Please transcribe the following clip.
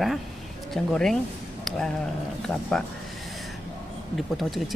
Ikan goreng, kelapa dipotong kecil-kecil.